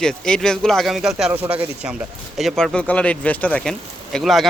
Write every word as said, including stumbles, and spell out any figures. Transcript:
Dress, এই ড্রেসগুলো আগামীকাল তেরোশো টাকা দিচ্ছি আমরা। এই যে পার্পল কালার এই ড্রেসটা দেখেন, এগুলো আগামী।